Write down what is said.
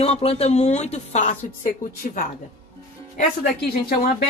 É uma planta muito fácil de ser cultivada. Essa daqui, gente, é uma